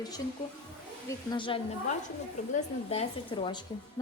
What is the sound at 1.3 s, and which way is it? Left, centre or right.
A woman's voice, centre.